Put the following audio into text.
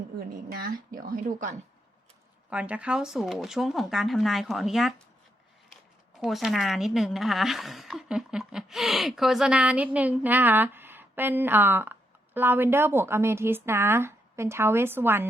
อื่นๆอีกนะ เดี๋ยวให้ดูก่อน ก่อนจะเข้าสู่ช่วงของการทำนายขออนุญาต โฆษณานิดนึงนะคะ โฆษณานิดนึงนะคะ เป็น ลาเวนเดอร์บวก amethyst นะ เป็นท้าวเวสสุวรรณ